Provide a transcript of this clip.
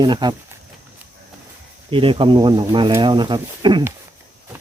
นะครับ ที่ได้คำนวณออกมาแล้วนะครับ